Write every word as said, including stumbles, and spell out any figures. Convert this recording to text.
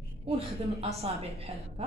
ونخدم الأصابع بحال هكا.